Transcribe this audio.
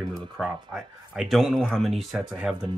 Cream of the crop. I don't know how many sets I have the